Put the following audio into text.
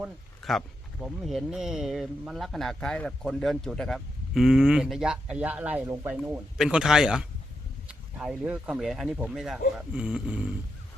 ครับ ผมเห็นนี่มันลักษณะคล้ายกับคนเดินจุดนะครับ อืม เป็นระยะระยะไล่ลงไปนู่น เป็นคนไทยเหรอ ไทยหรือเขมรอันนี้ผมไม่ทราบครับ อืมอืม